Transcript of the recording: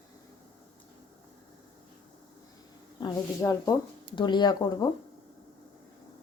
আর এদিকে অল্প দলিয়া করব।